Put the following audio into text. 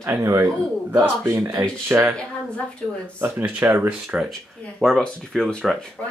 Anyway, that's been a chair. Your hands afterwards. That's been a chair wrist stretch. Yeah. Whereabouts did you feel the stretch?